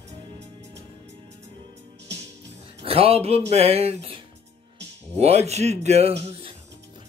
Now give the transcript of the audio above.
Compliment what she does.